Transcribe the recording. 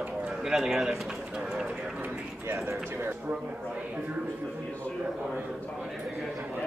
Get out of there, get out of there. Yeah, there are two.